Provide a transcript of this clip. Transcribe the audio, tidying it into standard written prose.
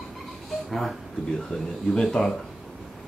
Could be a hernia. You may thought.